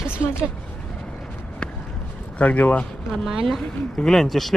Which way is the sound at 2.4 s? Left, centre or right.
Left.